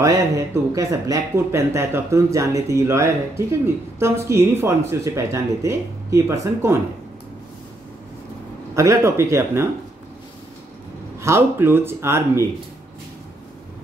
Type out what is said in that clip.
Lawyer है तो वो कैसा ब्लैक कोट पहनता है, तो आप तुरंत जान लेते हैं ये लॉयर है, ठीक है नहीं। तो हम उसकी यूनिफॉर्म से उसे पहचान लेते हैं कि ये पर्सन कौन है। अगला टॉपिक है अपना how clothes are made.